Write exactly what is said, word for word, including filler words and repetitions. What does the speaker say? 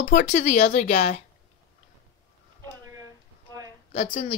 Teleport to the other guy. What other guy? Why? That's in the